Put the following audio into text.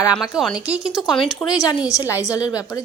আর আমাকে অনেকেই কিন্তু কমেন্ট করেই জানিয়েছে লাইজলের ব্যাপারে।